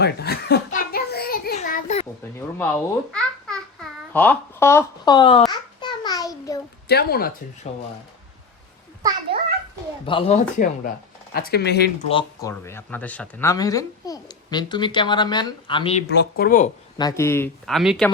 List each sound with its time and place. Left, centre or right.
0.0 s a sound: left
2.6 s a child's voice: centre
5.5 s babbling: centre
6.8 s speech: left
9.0 s a child's voice: centre
10.1 s speech: left
11.3 s speech: left
12.0 s speech: centre
16.1 s speech: left
17.0 s speech: centre